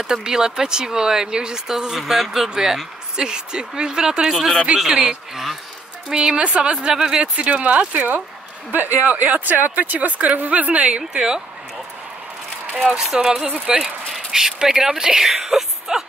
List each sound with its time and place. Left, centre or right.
0.0 s speech: centre
6.1 s a woman's voice: right
7.3 s speech: right
8.7 s speech: right
11.1 s a woman's voice: centre
12.9 s speech: centre